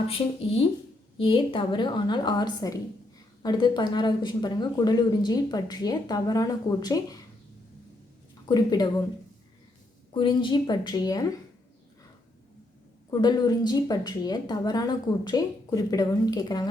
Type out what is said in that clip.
Option இ ஏ தவறு, ஆனால் R சரி. அடுத்தது 16வது கொஷின் பாருங்கள். குடலுறிஞ்சி பற்றிய தவறான கூற்றை குறிப்பிடவும். குறிஞ்சி பற்றிய குடலுறிஞ்சி பற்றிய தவறான கூற்றை குறிப்பிடவும் கேட்குறாங்க.